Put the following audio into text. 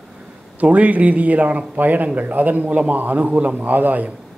தொழில் ரீதியிலான பயணங்கள், அதன் மூலமாக அனுகூலம், ஆதாயம்.